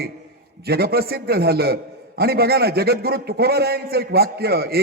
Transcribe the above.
जगप्रसिद्ध झालं. आणि बघा ना, जगद्गुरु तुकोबारायांचं एक वाक्य.